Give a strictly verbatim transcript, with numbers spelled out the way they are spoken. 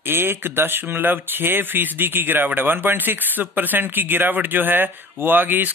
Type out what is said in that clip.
एक दशमलव छह फीसदी की गिरावट है, one point six percent की गिरावट जो है वो आ गई इस।